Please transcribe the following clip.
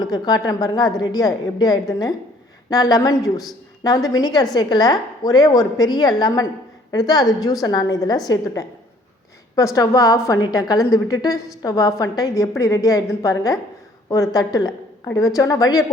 உங்களுக்கு காட்டுறேன் பாருங்கள், அது ரெடியாக எப்படி ஆகிடுதுன்னு. நான் லெமன் ஜூஸ், நான் வந்து வினிகர் சேர்க்கலை, ஒரே ஒரு பெரிய லெமன் எடுத்து அது ஜூஸை நான் இதில் சேர்த்துட்டேன். இப்போ ஸ்டவ்வை ஆஃப் பண்ணிட்டேன். கலந்து விட்டுட்டு ஸ்டவ் ஆஃப் பண்ணிட்டேன். இது எப்படி ரெடி ஆகிடுதுன்னு பாருங்கள். ஒரு தட்டில் அப்படி வச்சோன்னா வழியை.